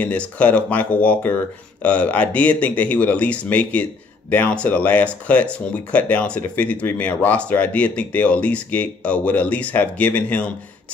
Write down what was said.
This cut of Mykal Walker, I did think that he would at least make it down to the last cuts. When we cut down to the 53-man roster, I did think they'll at least would at least have given him